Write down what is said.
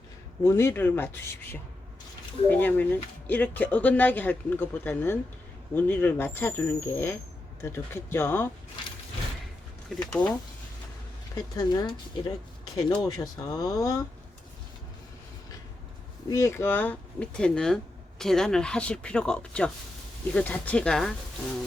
무늬를 맞추십시오. 왜냐면은 이렇게 어긋나게 하는 것보다는 무늬를 맞춰주는 게 더 좋겠죠. 그리고 패턴을 이렇게 놓으셔서 위에가 밑에는 재단을 하실 필요가 없죠. 이거 자체가.